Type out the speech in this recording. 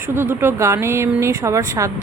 শুধু দুটো গানে এমনি সবার সাধ্য।